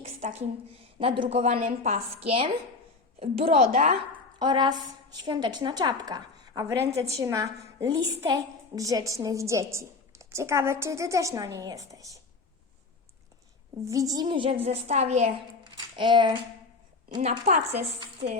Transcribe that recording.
Z takim nadrukowanym paskiem, broda oraz świąteczna czapka, a w ręce trzyma listę grzecznych dzieci. Ciekawe, czy ty też na niej jesteś. Widzimy, że w zestawie na pace z